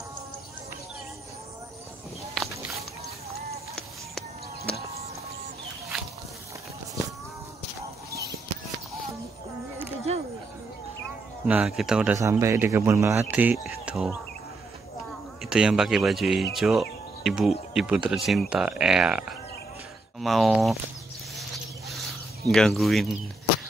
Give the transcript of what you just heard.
Udah jauh ya. Nah, kita udah sampai di kebun melati. Tuh. Itu yang pakai baju hijau, ibu tercinta. Ya. Mau gangguin.